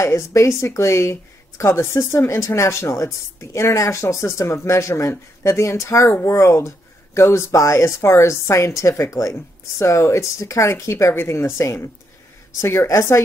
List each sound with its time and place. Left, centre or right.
0.0 s a woman's voice: left